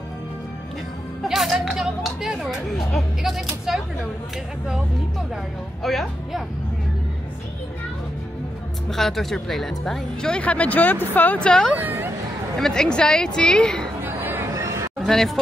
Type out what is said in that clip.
Ja, dat heb ik je allemaal vertellen hoor. Ik had echt wat suiker nodig. Ik kreeg echt wel een hypo daar, joh. Oh ja? Ja. We gaan naar Toy Story Playland. Bye. Joy gaat met Joy op de foto. En met Anxiety. We zijn even.